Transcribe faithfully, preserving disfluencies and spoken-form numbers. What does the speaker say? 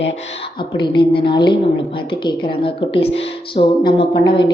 அப்படின்னு இந்த நாள்லேயும் நம்மளை பார்த்து கேட்குறாங்க குட்டீஸ். ஸோ நம்ம பண்ண வேண்டிய.